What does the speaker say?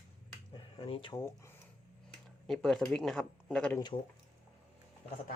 อันนี้โช้ค นี่เปิดสวิตช์นะครับ แล้วก็ดึงโช้ค แล้วก็สตาร์ท